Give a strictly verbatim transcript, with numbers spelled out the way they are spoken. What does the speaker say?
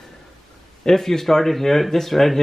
If you started here, this right here.